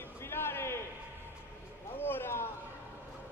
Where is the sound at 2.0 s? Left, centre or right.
Left.